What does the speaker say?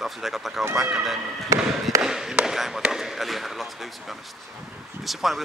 Obviously they got that goal back, and then in the game I don't think Elliot had a lot to do, to be honest. Disappointed with